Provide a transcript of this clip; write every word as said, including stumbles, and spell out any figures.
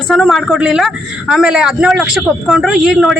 ಕೆಲಸನೂ ಮಾಡಿಕೊಡ್ಲಿಲ್ಲ. ಆಮೇಲೆ ಹದಿನೇಳು ಲಕ್ಷಕ್ಕೆ ಒಪ್ಕೊಂಡ್ರು. ಈಗ ನೋಡಿ.